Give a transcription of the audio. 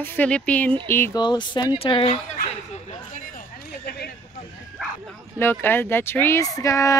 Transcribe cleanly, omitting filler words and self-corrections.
Philippine Eagle Center. Look at the trees, guys.